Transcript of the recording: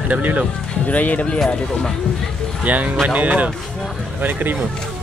Dah beli belum? Baju raya dah beli lah, ada kat rumah. Yang warna tu. Warna krim tu.